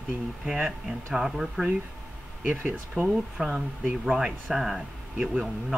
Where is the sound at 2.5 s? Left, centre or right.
Right.